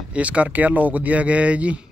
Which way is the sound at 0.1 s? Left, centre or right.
Right.